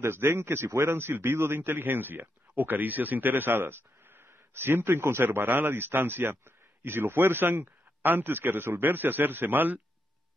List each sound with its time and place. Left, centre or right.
0.0 s a man's voice: right